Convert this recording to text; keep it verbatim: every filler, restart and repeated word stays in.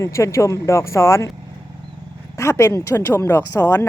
ชวนชมดอกซ้อน ถ้าเป็นชวนชมดอกซ้อน